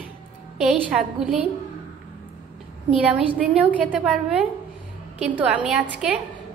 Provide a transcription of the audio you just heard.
এই শাকগুলি নিরামিষ দিনেও খেতে পারবে, কিন্তু আমি আজকে